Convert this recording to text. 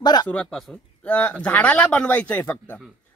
सुरुवातपासून. झाडाला बनवायचंय फक्त.